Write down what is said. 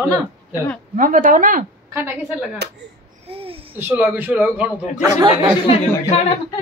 ना। मैं बताओ ना। खाना कैसा लगा? इसो लागो, इसो लागो खाणो तो।